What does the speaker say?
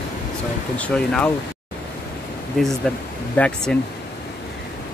So I can show you now. This is the back scene.